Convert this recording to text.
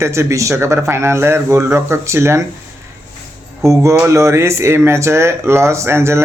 জিতেছে। বিশ্বকাপের ফাইনালের গোলরক্ষক ছিলেন হুগো লরিস। এই ম্যাচে লস অ্যাঞ্জেলেস।